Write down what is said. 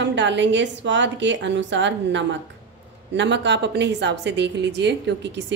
हम डालेंगे स्वाद के अनुसार नमक। नमक आप अपने हिसाब से देख लीजिए, क्योंकि किसी